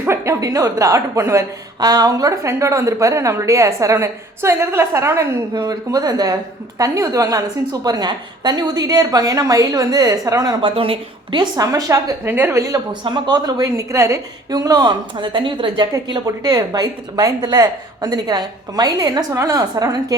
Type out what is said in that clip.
அப்படின்னு ஒருத்தர் ஆர்டர் பண்ணுவார். அவங்களோட ஃப்ரெண்டோட வந்திருப்பார் நம்மளுடைய சரவணன். ஸோ இந்த இடத்துல சரவணன் இருக்கும்போது அந்த தண்ணி ஊற்றுவாங்களா, அந்த சீன் சூப்பருங்க. தண்ணி ஊற்றிக்கிட்டே இருப்பாங்க. ஏன்னா மயில் வந்து சரவணனை பார்த்தோன்னே அப்படியே செம ஷாக்கு. ரெண்டு பேரும் வெளியில் செம கோவத்தில் போய் நிற்கிறாரு. இவங்களும் அந்த தண்ணி ஊற்றுற ஜக்கை கீழே போட்டுட்டு பயத்தில் வந்து நிற்கிறாங்க. இப்போ மயில் என்ன சொன்னாலும் சரவணன்.